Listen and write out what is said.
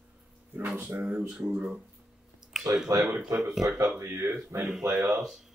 You know what I'm saying? It was cool though. So you played with the Clippers for a couple of years, made the playoffs.